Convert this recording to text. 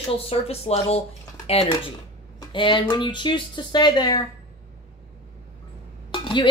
Surface level energy. And when you choose to stay there, you